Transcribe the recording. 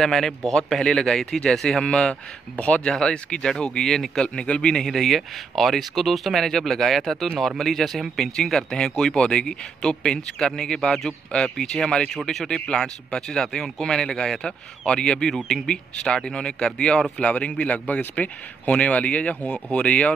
मैंने बहुत पहले लगाई थी, जैसे हम बहुत ज़्यादा इसकी जड़ हो गई है, निकल भी नहीं रही है। और इसको दोस्तों मैंने जब लगाया था तो नॉर्मली जैसे हम पिंचिंग करते हैं कोई पौधे की, तो पिंच करने के बाद जो पीछे हमारे छोटे छोटे प्लांट्स बच जाते हैं उनको मैंने लगाया था। और ये अभी रूटिंग भी स्टार्ट इन्होंने कर दिया और फ्लावरिंग भी लगभग इस पर होने वाली है या हो रही है। और